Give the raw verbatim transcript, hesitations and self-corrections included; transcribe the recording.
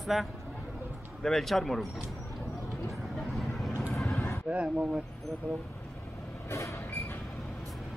Level چهار مروم.